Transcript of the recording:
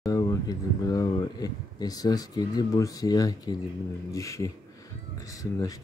Bravo kedi, bravo. Esas kedi bu siyah kedi, bunun dişi. Kısırlaştı.